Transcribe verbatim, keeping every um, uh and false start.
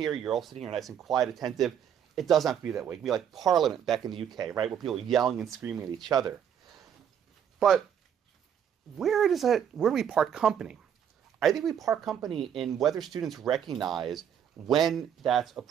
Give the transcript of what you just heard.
Here, you're all sitting here nice and quiet, attentive. It doesn't have to be that way. It can be like Parliament back in the U K, right, where people are yelling and screaming at each other. But where does that, where do we part company? I think we part company in whether students recognize when that's